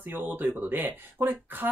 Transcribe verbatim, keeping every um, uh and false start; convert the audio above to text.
よということで、これ、